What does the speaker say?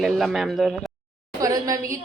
ಎಲ್ಲ ಮ್ಯಾಮ್ದವ್ರ. ಫರದ್ ಮ್ಯಾಮಿಗೆ.